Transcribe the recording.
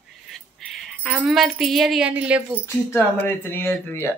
అమ్మ తీయది కానీ లేవు. చిత్త అమ్మనైతే నేనైతే తీయ.